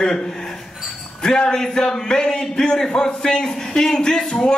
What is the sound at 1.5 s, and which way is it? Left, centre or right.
A man's voice, centre.